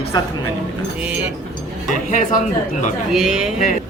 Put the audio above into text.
육사탕면입니다. 예. 해선 볶음밥입니다. 예.